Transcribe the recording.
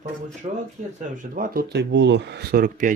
Павучок є, це вже два, тут і було 45.